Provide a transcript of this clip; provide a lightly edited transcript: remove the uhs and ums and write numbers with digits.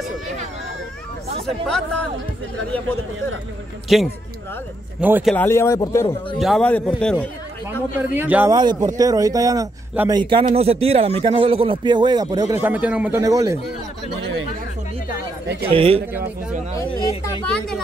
Si se empata, entraría vos de portera. ¿Quién? No, es que la Ale ya va de portero. Ya va de portero. Vamos perdiendo. Ya va de portero. Ahorita ya la mexicana no se tira, la mexicana solo con los pies juega, por eso que le está metiendo un montón de goles. Sí. Que va a funcionar.